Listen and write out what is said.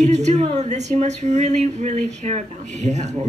To do all of this, you must really, really care about me. Yeah.